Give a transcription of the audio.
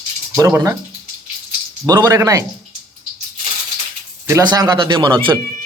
बरोबर ना? बरोबर आहे का नाही? तिला सांग आता, दे म्हणा, चल.